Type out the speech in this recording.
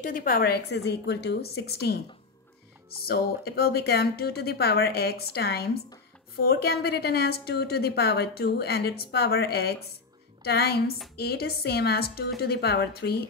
To the power x is equal to 16. So it will become 2 to the power x times 4 can be written as 2 to the power 2 and its power x times 8 is same as 2 to the power 3.